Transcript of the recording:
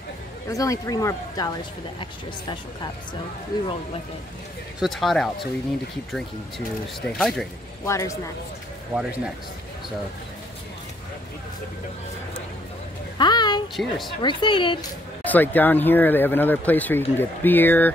It was only $3 more for the extra special cup, so we rolled with it. So it's hot out, so we need to keep drinking to stay hydrated. Water's next. Water's next. So. Hi. Cheers. We're excited. It's like down here, they have another place where you can get beer.